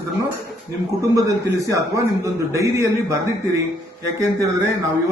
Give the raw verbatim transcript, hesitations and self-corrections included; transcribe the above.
ನಿಮ್ಮ ಕುಟುಂಬದಲ್ಲಿ ತಿಳಿಸಿ ಅಥವಾ ನಿಮ್ದೊಂದು ಡೈರಿಯಲ್ಲಿ ಬರೆದಿಟ್ಟಿರಿ. ಯಾಕೆ ಅಂತ ಹೇಳಿದ್ರೆ ನಾವು.